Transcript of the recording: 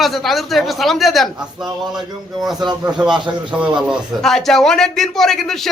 আছে, তাদের তো একটু সালাম দিয়ে দেন। আসসালামু আলাইকুম, কেমন আছেন আপনারা সবাই? আশা করি সবাই ভালো আছেন। আচ্ছা, অনেকদিন পরে কিন্তু।